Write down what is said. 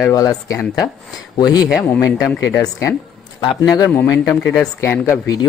वाला स्कैन था, वही है momentum trader scan. आपने अगर momentum trader scan का वीडियो